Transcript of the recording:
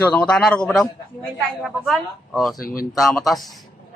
Nangutana ko, madam. 50 ang habogon. Oh, 50 matas.